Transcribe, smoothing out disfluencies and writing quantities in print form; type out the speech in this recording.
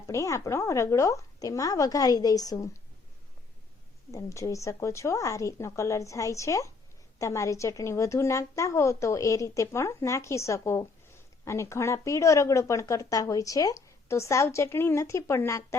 આપણે આપણો રગડો તેમાં વઘારી દઈશું. તમે જોઈ શકો છો, આ રીતનો કલર થાય છે. તમારે ચટણી વધુ નાખતા હો તો એ રીતે પણ નાખી શકો અને ઘણા પીળો રગડો પણ કરતા હોય છે, તો સાવ ચટણી નથી પણ નાખતા.